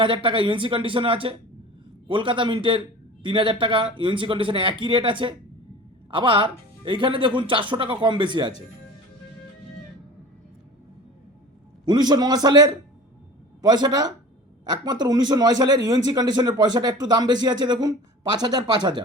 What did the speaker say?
1000 টাকা ইউএনসি কন্ডিশনে আছে। কলকাতা মিন্টের 3000 টাকা ইউএনসি কন্ডিশনে একই রেট আছে। আবার এইখানে দেখুন 400 টাকা কম বেশি আছে। 1909 সালের পয়সাটা, একমাত্র 1909 সালের ইউএনসি কন্ডিশনের পয়সাটা একটু দাম বেশি আছে, দেখুন 5000 5000।